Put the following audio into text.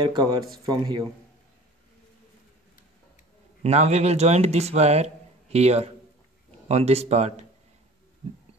Covers from here. Now we will join this wire here on this part.